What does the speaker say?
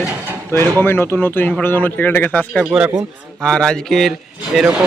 তো এরকমই নতুন নতুন ইনফোর জন্য চ্যানেলটাকে সাবস্ক্রাইব করে রাখুন। আর আজকের এরকম।